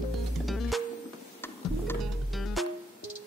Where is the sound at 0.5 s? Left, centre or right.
Centre.